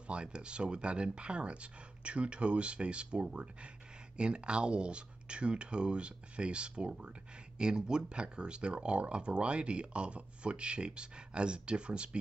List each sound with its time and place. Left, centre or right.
0.0 s speech: right